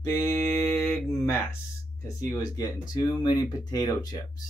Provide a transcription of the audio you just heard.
big mess because he was getting too many potato chips.